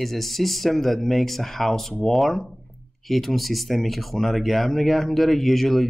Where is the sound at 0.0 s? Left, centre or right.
Centre.